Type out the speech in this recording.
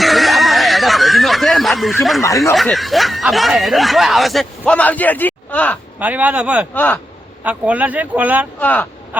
આ મારા એડા ભોજી નાખશે, મારા ડોશી પણ મારી નાખશે. આ મારા એડન શું આવે છે? ઓમ આવજે હજી. હા. મારી વાત સાંભળ. હા. આ કોલર છે, કોલર. હા. આ.